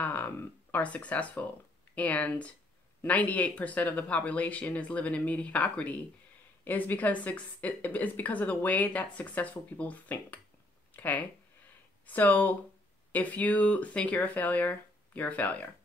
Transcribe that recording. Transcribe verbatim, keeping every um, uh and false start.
Um, are successful and ninety-eight percent of the population is living in mediocrity is because it's because of the way that successful people think. Okay. So if you think you're a failure, you're a failure.